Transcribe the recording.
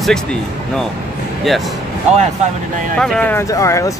60. No. Yes. Oh, it has 599 tickets. 599. All right, let's.